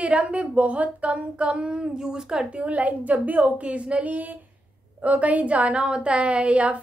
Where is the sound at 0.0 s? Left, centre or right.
Right.